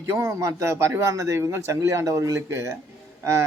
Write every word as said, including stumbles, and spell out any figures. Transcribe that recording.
மற்ற பரிவாரண தெய்வங்கள் சங்கிலி ஆண்டவர்களுக்கு.